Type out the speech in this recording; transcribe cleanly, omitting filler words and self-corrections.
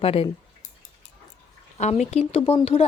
পারেন। আমি কিন্তু বন্ধুরা